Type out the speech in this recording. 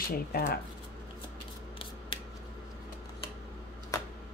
Appreciate that.